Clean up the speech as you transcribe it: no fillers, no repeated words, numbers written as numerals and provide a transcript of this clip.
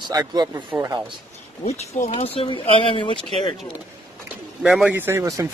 I grew up with Full House. Which Full House are we? I mean, which character? Remember he said he was in